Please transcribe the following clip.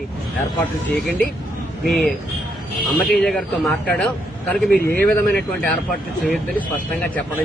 ఏర్పాట్లు చేయకండి. మీ అమ్మతేజ గారితో మాట్లాడాం కనుక మీరు ఏ విధమైనటువంటి ఏర్పాట్లు చేయొద్దని స్పష్టంగా చెప్పడం.